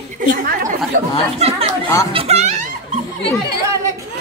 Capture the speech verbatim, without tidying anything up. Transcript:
Ah, ah.